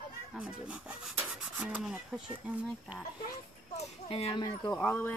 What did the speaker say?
I'm going to do it like that. And I'm going to push it in like that. And I'm going to go all the way.